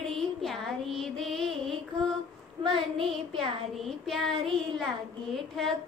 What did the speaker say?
प्यारी देखो, मने प्यारी प्यारी लागे।